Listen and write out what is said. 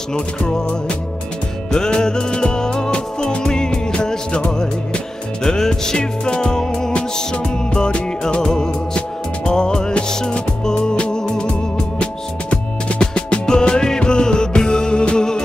Not cry that the love for me has died, that she found somebody else, I suppose. Baby blue.